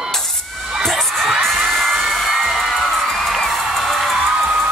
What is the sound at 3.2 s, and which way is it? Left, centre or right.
Music, centre.